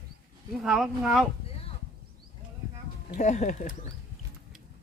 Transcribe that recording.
กินข้าวกินข้าว